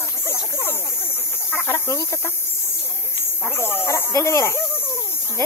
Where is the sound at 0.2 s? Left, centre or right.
Left.